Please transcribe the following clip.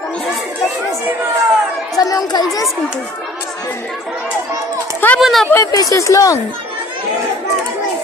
Să mi-o încălzesc un pic. Hai până apoi pe șezlong.